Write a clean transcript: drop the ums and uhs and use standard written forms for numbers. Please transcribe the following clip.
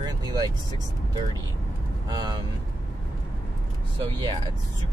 Currently like 6:30. So yeah, it's super.